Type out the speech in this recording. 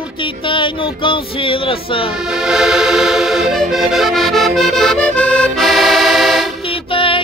Por ti tenho consideração. Por ti tenho.